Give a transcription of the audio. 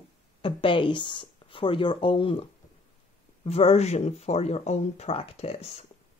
a base for your own version, for your own practice.